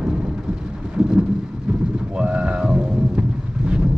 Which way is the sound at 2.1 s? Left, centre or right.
Right.